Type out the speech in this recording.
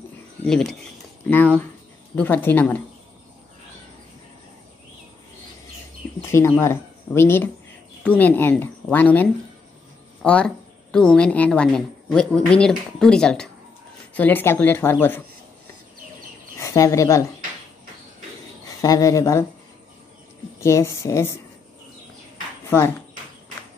Leave it. Now do for 3 number. 3 number, we need 2 men and 1 woman or 2 women and 1 man. We need 2 results. So let's calculate for both. Favorable cases for.